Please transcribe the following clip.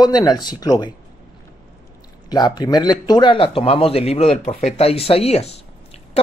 Al ciclo B. La primera lectura la tomamos del libro del profeta Isaías,